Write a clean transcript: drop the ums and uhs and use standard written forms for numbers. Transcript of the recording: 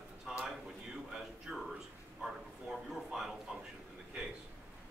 At the time when you, as jurors, are to perform your final function in the case.